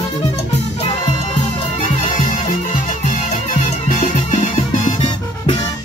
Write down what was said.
(no speech)